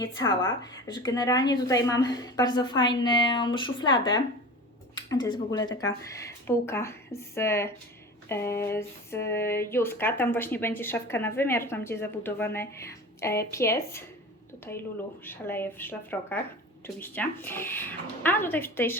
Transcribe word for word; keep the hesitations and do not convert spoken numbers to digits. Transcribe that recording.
Nie cała, że generalnie tutaj mam bardzo fajną szufladę. To jest w ogóle taka półka z, e, z Juska. Tam właśnie będzie szafka na wymiar, tam gdzie zabudowany e, pies. Tutaj Lulu szaleje w szlafrokach, oczywiście. A tutaj w tej